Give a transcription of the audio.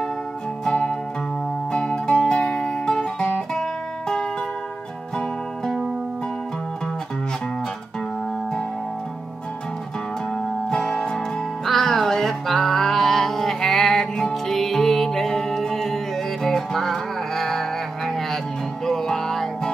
Now if I hadn't cheated, if I hadn't lied,